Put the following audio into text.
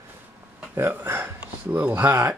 Yeah, it's a little hot.